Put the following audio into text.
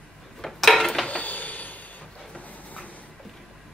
(no speech)